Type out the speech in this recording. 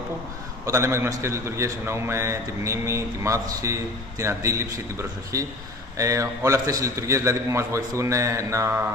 Όταν λέμε γνωστικές λειτουργίες εννοούμε τη μνήμη, τη μάθηση, την αντίληψη, την προσοχή. Όλες αυτές οι λειτουργίες δηλαδή που μας βοηθούν να